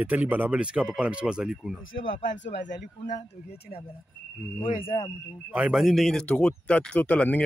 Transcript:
Etali balabala esika papa na biso bazali kuna. Esika papa na biso bazali kuna, tokei ti na balabala. Oyo eza ya moto motu. Ah, ebandi ndenge nini? Totala ndenge.